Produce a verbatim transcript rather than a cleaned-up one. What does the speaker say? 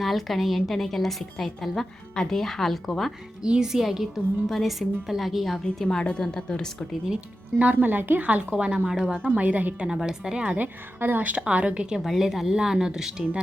ನಾಲ್ಕಣೆ ಎಂಟಣೆಗೆಲ್ಲ ಸಿಗ್ತಾ ಇತ್ತಲ್ವ, ಅದೇ ಹಾಲ್ಕೋವಾ. ಈಸಿಯಾಗಿ ತುಂಬಾ ಸಿಂಪಲ್ಲಾಗಿ ಯಾವ ರೀತಿ ಮಾಡೋದು ಅಂತ ತೋರಿಸ್ಕೊಟ್ಟಿದ್ದೀನಿ. ನಾರ್ಮಲಾಗಿ ಹಾಲ್ಕೋವಾನ ಮಾಡುವಾಗ ಮೈದಾ ಹಿಟ್ಟನ್ನು ಬಳಸ್ತಾರೆ, ಆದರೆ ಅದು ಅಷ್ಟು ಆರೋಗ್ಯಕ್ಕೆ ಒಳ್ಳೆಯದಲ್ಲ ಅನ್ನೋ ದೃಷ್ಟಿಯಿಂದ.